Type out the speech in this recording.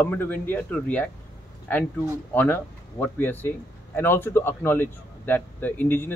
Government of India to react and to honor what we are saying, and also to acknowledge that the indigenous